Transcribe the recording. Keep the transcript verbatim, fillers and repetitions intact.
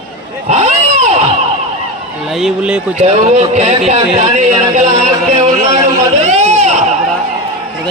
ఆ! లైవ్ లేకి వచ్చిన కెవ్వు ప్రతి ఒక్కరికి పేరు కేక కానీ పేరున వెనకల ఆర్కే ధన్యవాదాలండి. అలాగే ఉన్నాడు మధు. లైక్ చేసిన వారు కూడా.